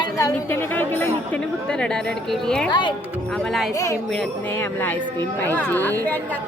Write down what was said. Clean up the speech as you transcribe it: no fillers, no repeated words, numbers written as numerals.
नित्याने काय केलं? नित्याने फक्त रडारड केली आहे, आम्हाला आईस्क्रीम मिळत नाही, आम्हाला आईस्क्रीम पाहिजे.